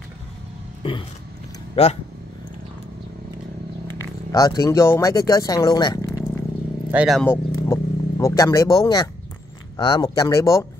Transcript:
Rồi. Rồi Thiện vô mấy cái chới xăng luôn nè. Đây là 104 nha. Đó, 104.